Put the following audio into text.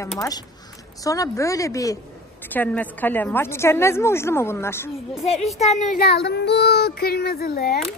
Var. Sonra böyle bir tükenmez kalem var. Tükenmez mi, uçlu mu bunlar? Mesela 3 tane uçlu aldım. Bu kırmızılı.